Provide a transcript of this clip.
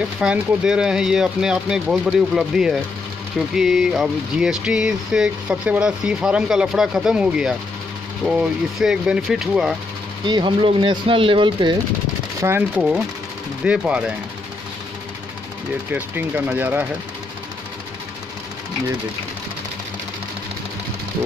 Fan को दे रहे हैं, ये अपने आप में एक बहुत बड़ी उपलब्धि है, क्योंकि अब जीएसटी से सबसे बड़ा सी फार्म का लफड़ा ख़त्म हो गया, तो इससे एक बेनिफिट हुआ कि हम लोग नेशनल लेवल पे फ़ैन को दे पा रहे हैं। ये टेस्टिंग का नज़ारा है, ये देखिए। तो।